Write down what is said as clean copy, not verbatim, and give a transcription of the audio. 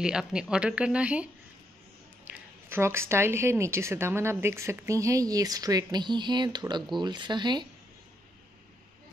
आपने ऑर्डर करना है। फ्रॉक स्टाइल है, नीचे से दामन आप देख सकती हैं, ये स्ट्रेट नहीं है, थोड़ा गोल सा है।